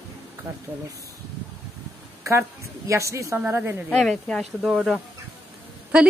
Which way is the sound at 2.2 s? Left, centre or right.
Right.